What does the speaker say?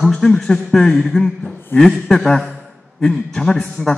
Хөгжлийн бэрхшээлтэй иргэнд ээлтэй байх энэ чанар стандарт.